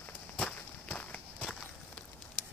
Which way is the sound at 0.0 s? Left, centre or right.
Left.